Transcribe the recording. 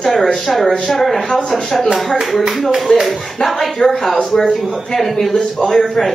Shutter, a shutter, a shutter in a house I'm shut in the heart where you don't live. Not like your house, where if you handed me a list of all your friends.